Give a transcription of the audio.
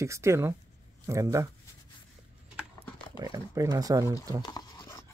60, ano? Ang ganda. Ay, ano pa yung nasa ano ito?